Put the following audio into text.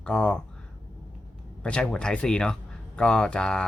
ก็ ไม่ใช่หัว Type C เนาะก็จะ